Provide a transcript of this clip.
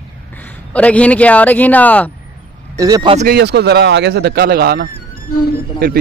और एक हिन क्या, और एक हिना। इसे फंस गई है, उसको जरा आगे से धक्का लगा ना फिर।